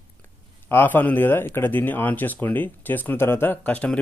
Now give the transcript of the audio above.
Of అని ఉంది కదా, ఇక్కడ దీన్ని ఆన్ చేసుకోండి. చేసుకున్న తర్వాత కస్టమర్